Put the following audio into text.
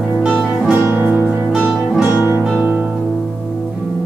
(no speech)